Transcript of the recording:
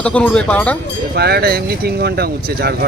কতক্ষণ উঠবে পায়রাটা? পায়রাটা এমনি 3 ঘন্টা উঠছে 4 ঘন্টা।